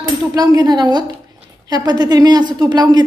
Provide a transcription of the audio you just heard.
आपण तूप लावून घेणार आहोत. ह्या पद्धतीने मी असं तूप लावून घेतलं.